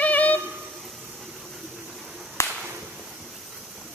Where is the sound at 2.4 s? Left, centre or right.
Left.